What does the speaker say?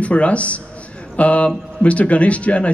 For us, Mr. Ganesh Jain, I